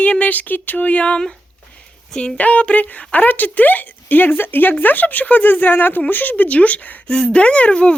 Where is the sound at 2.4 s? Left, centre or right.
Left.